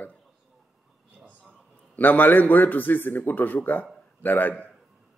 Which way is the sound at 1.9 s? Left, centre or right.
Left.